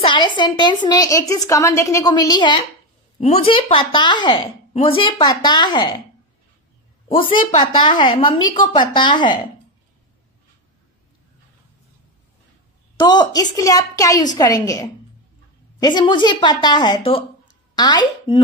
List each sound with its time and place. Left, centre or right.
0.0 s a woman's voice: centre
7.1 s a woman's voice: left
13.0 s a woman's voice: centre